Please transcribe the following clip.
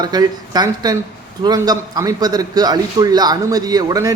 Tungsten சுரங்கம் அமைப்பதற்கு அளித்துள்ள அனுமதியை உடனடியாக.